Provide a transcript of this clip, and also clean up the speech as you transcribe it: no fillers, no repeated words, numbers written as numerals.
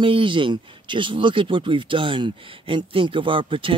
Amazing. Just look at what we've done and think of our potential.